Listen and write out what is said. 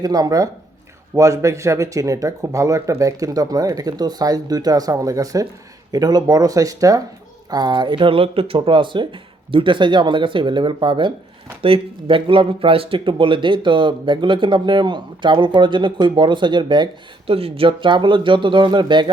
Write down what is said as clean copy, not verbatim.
কিন্তু আমরা wash bag হিসাবে চিনি। এটা খুব ভালো একটা ব্যাগ কিন্তু আপনার। এটা কিন্তু সাইজ দুইটা আছে আমাদের কাছে। এটা হলো বড় সাইজটা আর এটা হলো একটু ছোট আছে। দুইটা সাইজে আমাদের কাছে অ্যাভেলেবেল পাবেন। তো এই ব্যাগগুলো আমি প্রাইসটা একটু বলে দিই। তো ব্যাগগুলো কিন্তু আপনি ট্রাভেল করার জন্য খুবই বড় সাইজের ব্যাগ। তো ট্রাভেলের যত ধরনের ব্যাগ।